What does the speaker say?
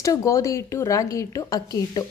ಗೋಧಿ ಹಿಟ್ಟು, ರಾಗಿ ಹಿಟ್ಟು, ಅಕ್ಕಿ ಹಿಟ್ಟು.